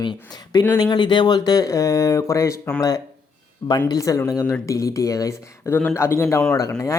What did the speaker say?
പിന്നെ നിങ്ങൾ ഇതേപോലത്തെ കുറേ നമ്മളെ ബണ്ടിൽസ് എല്ലാം ഉണ്ടെങ്കിൽ ഒന്ന് ഡിലീറ്റ് ചെയ്യുക ഗൈസ്. ഇതൊന്നും അധികം ഡൗൺലോഡ് ആക്കണ്ട. ഞാൻ.